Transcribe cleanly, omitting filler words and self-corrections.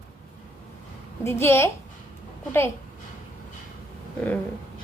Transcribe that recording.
दीदी आहे कुठे?